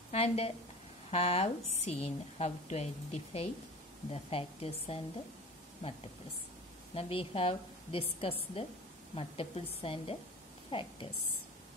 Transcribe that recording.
And have seen how to identify the factors and multiples. Now we have discussed multiples and factors.